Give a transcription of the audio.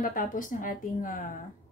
Natapos ng ating